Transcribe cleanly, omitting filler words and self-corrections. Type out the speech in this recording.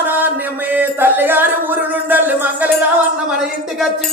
మీ తల్లిగారి ఊరు నుండి మంగళి రావన్న మన ఇంటికి వచ్చి.